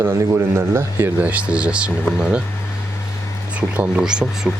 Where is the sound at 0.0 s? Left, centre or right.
Right.